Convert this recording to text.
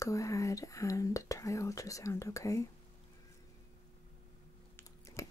Go ahead and try ultrasound, okay? Okay.